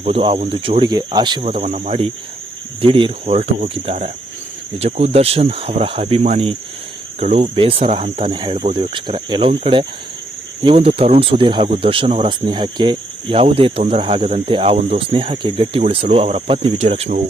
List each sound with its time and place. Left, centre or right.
0.0 s speech: right